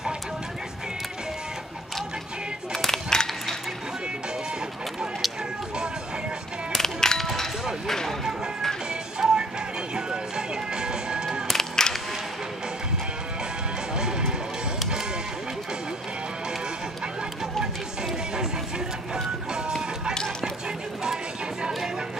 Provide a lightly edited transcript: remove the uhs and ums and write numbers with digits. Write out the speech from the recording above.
I don't understand it. All the kids, they laugh as if they planned it. But girls wanna play our standing on. Però io Però